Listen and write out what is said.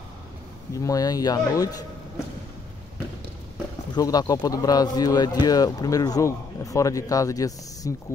De manhã e à noite. O jogo da Copa do Brasil é dia. O primeiro jogo é fora de casa, dia 5.